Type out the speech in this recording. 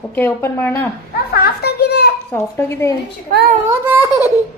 Okay, open ಮಾಡೋಣ. Soft ಆಗಿದೆ. Soft ಆಗಿದೆ. ಹೌದಾ?